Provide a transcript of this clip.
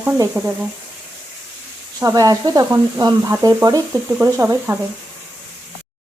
এখন রেখে দেবো। সবাই আসবে তখন ভাতের পরে একটু একটু করে সবাই খাবে।